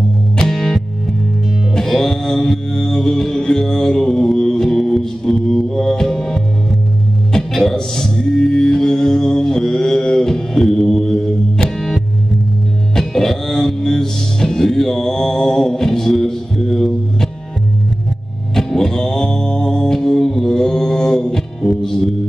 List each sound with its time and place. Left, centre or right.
0.4 s music: centre
1.8 s music: centre
12.9 s music: centre
18.5 s music: centre